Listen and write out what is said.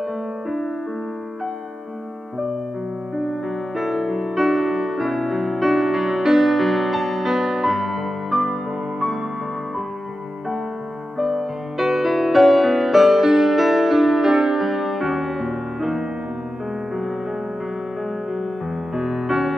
(no speech)